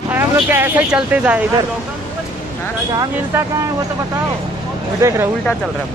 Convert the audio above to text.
हम लोग क्या ऐसे ही चलते जाए इधर? कहाँ मिलता कहाँ है वो तो बताओ। वो देख रहे उल्टा चल रहा है।